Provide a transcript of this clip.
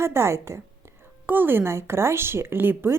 Гадайте, коли найкраще ліпити